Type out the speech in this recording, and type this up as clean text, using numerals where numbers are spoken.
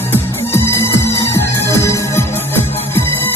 (no speech)